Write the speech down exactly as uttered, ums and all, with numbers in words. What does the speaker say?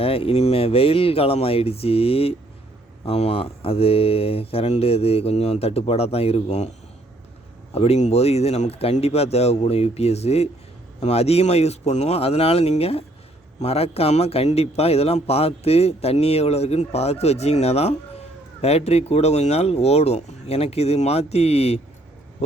இனிமேல் வெயில் காலம் ஆகிடுச்சி. ஆமாம், அது கரண்டு அது கொஞ்சம் தட்டுப்பாடாக தான் இருக்கும். அப்படிங்கும்போது இது நமக்கு கண்டிப்பாக தேவைப்படும். யூபிஎஸ்ஸு நம்ம அதிகமாக யூஸ் பண்ணுவோம். அதனால் நீங்கள் மறக்காமல் கண்டிப்பாக இதெல்லாம் பார்த்து தண்ணி எவ்வளோ இருக்குதுன்னு பார்த்து வச்சிங்கன்னா தான் பேட்ரி கூட கொஞ்ச நாள் ஓடும். எனக்கு இது மாற்றி.